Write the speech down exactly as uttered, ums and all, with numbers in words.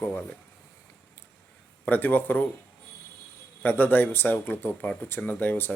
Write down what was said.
కోవాలి. ప్రతి ఒక్కరూ పెద్ద దైవ సేవకులతో పాటు చిన్న దైవ సేవకులు.